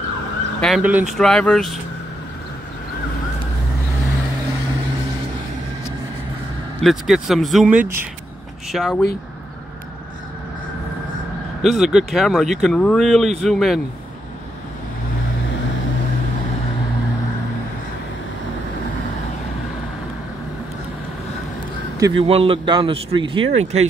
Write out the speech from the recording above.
Ambulance drivers. Let's get some zoomage, shall we? This is a good camera. You can really zoom in. Give you one look down the street here in case